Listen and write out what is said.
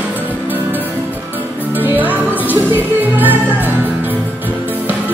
Y vamos, chutito ingrato.